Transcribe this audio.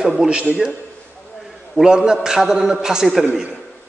Bo'lishligi ularni qadrini pasaytirmaydi.